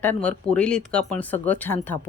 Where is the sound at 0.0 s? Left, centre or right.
Centre.